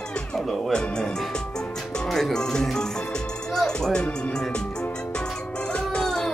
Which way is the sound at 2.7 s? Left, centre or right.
Centre.